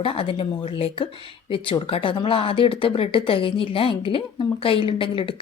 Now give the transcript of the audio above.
അതിന്റെ മുകളിലേക്ക് വെച്ച് കൊടുക്കാം കേട്ടോ. നമ്മൾ ആദ്യം എടുത്ത ബ്രെഡ് തികഞ്ഞില്ല എങ്കിൽ നമ്മൾ കയ്യിലുണ്ടെങ്കിൽ എടുക്കുക.